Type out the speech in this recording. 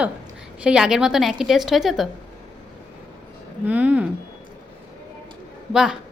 সেই আগের মতন একই টেস্ট হয়েছে তো? বাহ।